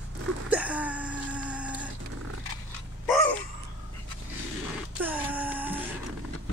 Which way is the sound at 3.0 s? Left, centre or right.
Centre.